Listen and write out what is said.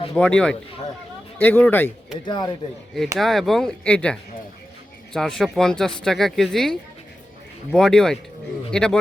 Body weight এই গরুটাই, এটা আর এটাই, এটা এবং এটা 450 টাকা KG body weight. এটা।